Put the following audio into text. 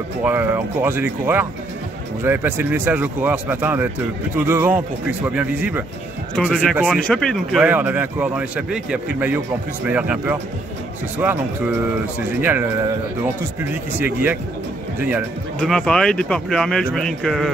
Pour encourager les coureurs. Donc, j'avais passé le message aux coureurs ce matin d'être plutôt devant pour qu'ils soient bien visibles. Vous aviez un coureur en échappée donc. Ouais, on avait un coureur dans l'échappée qui a pris le maillot en plus meilleur grimpeur ce soir. Donc c'est génial, devant tout ce public ici à Guillac. Génial. Demain pareil, départ Ploërmel, j'imagine que...